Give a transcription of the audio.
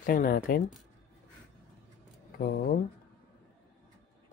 Lang natin kung.